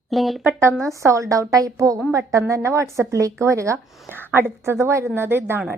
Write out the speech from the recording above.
അല്ലെങ്കിൽ പെട്ടെന്ന് സോൾഡ് ഔട്ടായി പോകും. പെട്ടെന്ന് തന്നെ വാട്സപ്പിലേക്ക് വരിക. അടുത്തത് വരുന്നത് ഇതാണ്.